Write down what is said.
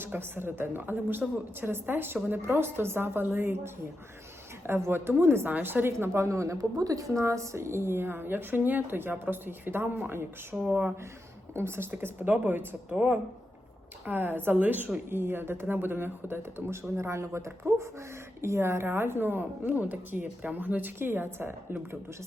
Всередину, але, можливо, через те, що вони просто завеликі. Вот, тому не знаю, ще рік, напевно, вони побудуть в нас, і якщо ні, то я просто їх віддам, а якщо все ж таки сподобаються, то залишу, і дитина буде в них ходити, тому що вони реально waterproof і реально, ну, такі прям гнучкі, я це люблю дуже.